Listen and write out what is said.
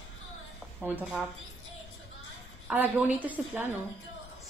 Momento rap. ¡Hala, qué bonito este plano!